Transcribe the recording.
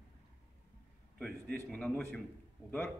То есть здесь мы наносим удар.